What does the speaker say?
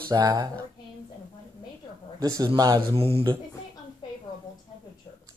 Side. This is my Zamunda. They say unfavorable temperatures.